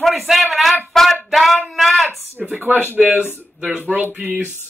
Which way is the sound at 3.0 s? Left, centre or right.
Right.